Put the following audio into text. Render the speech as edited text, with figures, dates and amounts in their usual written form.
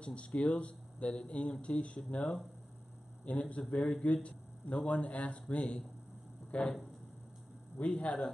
And skills that an EMT should know, and it was a very good, no one asked me, okay? We had a